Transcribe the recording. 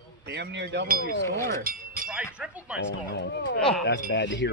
Damn near doubled your score. I tripled my score. No. That's bad to hear.